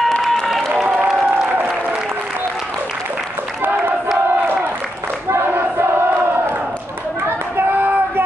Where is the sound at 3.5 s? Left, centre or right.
Right.